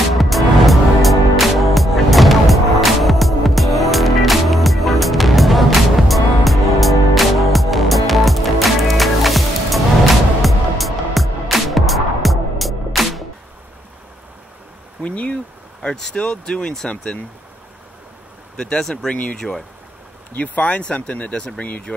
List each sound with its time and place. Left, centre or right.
0.1 s music: centre
15.0 s a sound: left
16.0 s speech: centre
18.6 s speech: centre
20.3 s speech: left